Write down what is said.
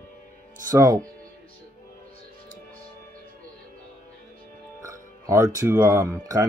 So, hard to kind